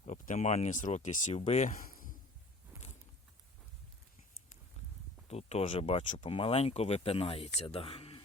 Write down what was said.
Оптимальні сроки сівби. Тут теж бачу, помаленьку випинається. Да.